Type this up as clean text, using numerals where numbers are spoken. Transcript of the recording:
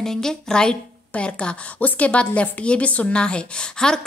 सुनेंगे राइट पैर का, उसके बाद लेफ्ट, ये भी सुनना है। हर।